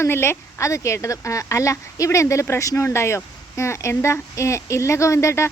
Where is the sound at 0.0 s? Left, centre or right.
Left.